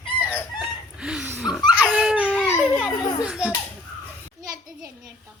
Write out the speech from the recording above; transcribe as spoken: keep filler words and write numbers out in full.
നല്ല സുഖം. ഇനി അടുത്ത ജന്യ കേട്ടോ.